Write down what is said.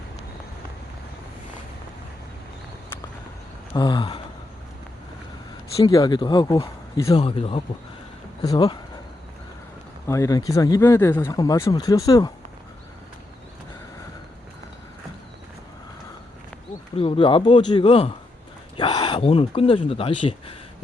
아, 신기하기도 하고 이상하기도 하고 해서 이런 기상 이변에 대해서 잠깐 말씀을 드렸어요. 그리고 우리 아버지가, 야, 오늘 끝내준다 날씨.